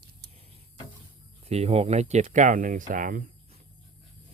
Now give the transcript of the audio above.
46 ใน 7913